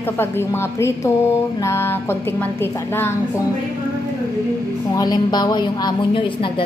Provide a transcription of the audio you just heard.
Kapag yung mga prito na konting mantika lang, kung halimbawa yung amo nyo is nagda